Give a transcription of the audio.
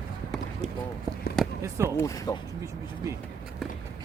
그러니까. 됐어. 오, 됐다. 준비 준비 준비.